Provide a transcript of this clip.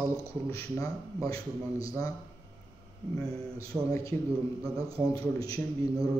Sağlık kuruluşuna başvurmanızda sonraki durumda da kontrol için bir nöro